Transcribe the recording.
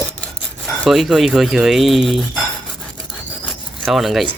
ஹொய் ஹொய் ஹொய் ஹொய். கவனம் கை.